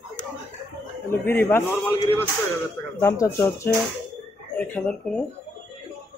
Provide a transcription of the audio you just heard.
হলো গিরিবাজ। নর্মাল গিরিবাজ তো 1000 টাকা। দাম চাচ্ছে হচ্ছে 1000 করে।